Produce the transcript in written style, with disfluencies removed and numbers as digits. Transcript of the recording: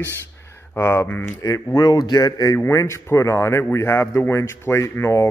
It will get a winch put on it. We have the winch plate and all